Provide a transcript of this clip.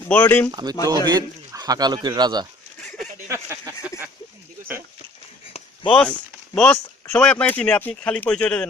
বড় ডিম। আমি তৌহিদ, হাকালুকির রাজা। বস বস, সবাই আপনাকে চিনে, আপনি খালি পরিচয়টা দেন।